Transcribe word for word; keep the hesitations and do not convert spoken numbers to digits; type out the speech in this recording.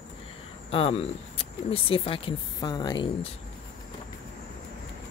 Um, let me see if I can find.